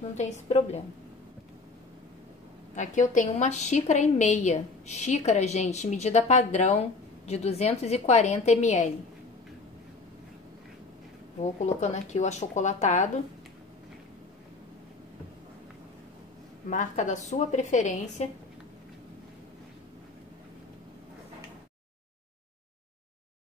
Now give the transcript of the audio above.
Não tem esse problema. Aqui eu tenho uma xícara e meia. Xícara, gente, medida padrão de 240 ml. Vou colocando aqui o achocolatado. Marca da sua preferência.